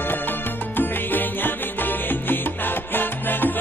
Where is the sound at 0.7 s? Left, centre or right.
Left.